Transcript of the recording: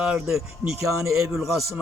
Çağırdı. Nikahını Ebu'l Kasım.